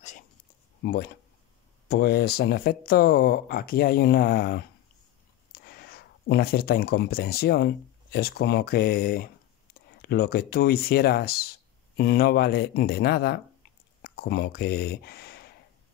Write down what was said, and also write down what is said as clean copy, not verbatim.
Así. Bueno, pues en efecto aquí hay una cierta incomprensión. Es como que lo que tú hicieras no vale de nada, como que